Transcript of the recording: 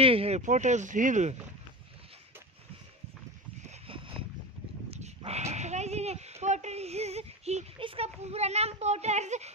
ये है पोटर्स हिल। पोटर ही, इसका पूरा नाम पोटर्स।